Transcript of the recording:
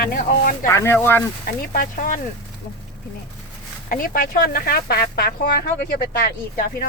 เนื้ออ่อนจ้ะ ปลาเนื้ออ่อน อันนี้ปลาช่อน พี่นี่ อันนี้ปลาช่อนนะคะปลาคอเขาก็เที่ยวไปตากอีกจ้ะพี่น้อง